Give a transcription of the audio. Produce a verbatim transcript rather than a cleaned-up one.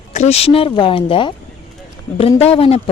கிருஷ்ணர் வாழ்ந்த பிருந்தாவன.